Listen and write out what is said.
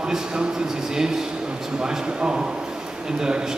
Riskant, und Sie sehen es zum Beispiel auch in der